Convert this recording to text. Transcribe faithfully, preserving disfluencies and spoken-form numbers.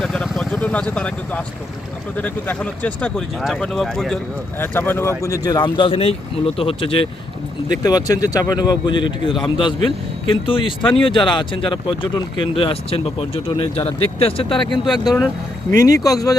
যারা পর্যটন আছে তারা কিন্তু আসতো। আপনাদের একটু দেখানোর চেষ্টা করি যে চাঁপাইনবাবগঞ্জের চাঁপাইনবাবগঞ্জের যে রামদাস নেই মূলত হচ্ছে যে দেখতে পাচ্ছেন যে চাঁপাইনবাবগঞ্জের এটি কিন্তু রামদাস বিল। কিন্তু স্থানীয় যারা আছেন, যারা পর্যটন কেন্দ্রে আসছেন বা পর্যটনে যারা দেখতে আসছেন, তারা কিন্তু এক ধরনের মিনি কক্সবাজার।